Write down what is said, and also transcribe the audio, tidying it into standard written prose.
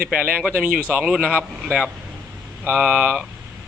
18 แรงก็จะมีอยู่ 2 รุ่นนะครับ แบบ